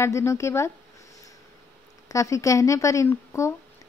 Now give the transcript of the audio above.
दिनों के बाद काफ़ी कहने पर इनको।